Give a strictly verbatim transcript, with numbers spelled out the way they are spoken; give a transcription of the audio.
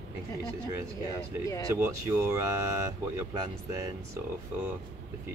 Increases risk, yeah, absolutely. Yeah. So what's your uh, what are your plans then, sort of, for the future?